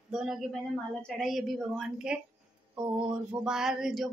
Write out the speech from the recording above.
दोनों की मैंने माला चढ़ाई अभी भगवान के। और वो बाहर जो।